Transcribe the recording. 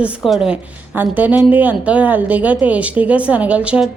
చేసుకోవడమే. అంతేనండి, ఎంతో హెల్తీగా టేస్టీగా శనగల చాట్.